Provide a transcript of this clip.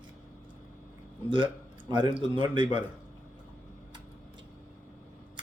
ഇത് ആരും തിന്നോണ്ടെങ്കിൽ പറയാം.